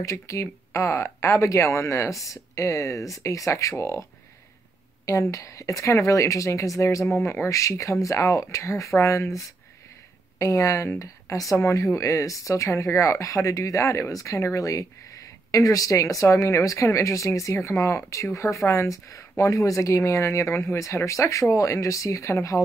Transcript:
Abigail in this is asexual. And it's kind of really interesting because there's a moment where she comes out to her friends, and as someone who is still trying to figure out how to do that, it was kind of really interesting. So, I mean, it was kind of interesting to see her come out to her friends, one who is a gay man and the other one who is heterosexual, and just see kind of how